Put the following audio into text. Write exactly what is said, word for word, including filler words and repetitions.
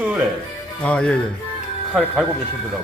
아, 예, 예. 칼 갈고 계시더라고요.